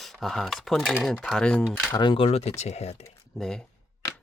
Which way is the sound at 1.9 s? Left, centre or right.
Left.